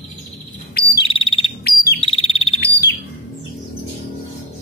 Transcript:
(no speech)